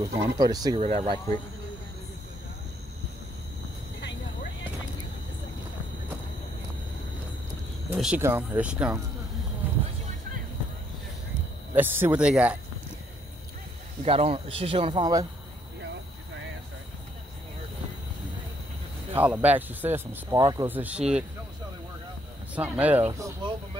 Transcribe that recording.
Was going. I'm gonna throw the cigarette out right quick. I know, right? Here she come. Here she come. Let's see what they got. You got on? She on the phone, baby? No, she's not answering. Call her back. She said some sparkles and shit. Something else.